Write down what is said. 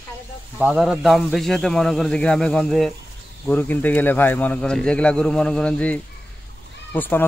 বাজারের দাম বেশি হতে মনে করেন যে গ্রামে গঞ্জে গরু কিনতে গেলে ভাই মনে করেন যেগুলা গরু মনে করেন যে 55।